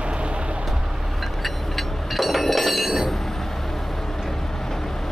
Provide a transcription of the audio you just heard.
(no speech)